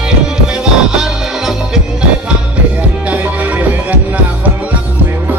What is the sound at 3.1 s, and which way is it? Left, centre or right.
Music, centre.